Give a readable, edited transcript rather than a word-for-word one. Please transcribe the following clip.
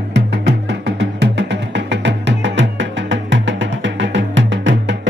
(no speech)